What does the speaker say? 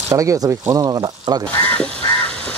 ഇളക്കിയോ ശ്രീ, ഒന്നും നോക്കണ്ട, ഇളക്ക്.